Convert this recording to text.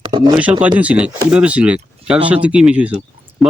বরিশাল কয়দিন ছিলে, কিভাবে ছিলে, কার সাথে কি মিশেছো?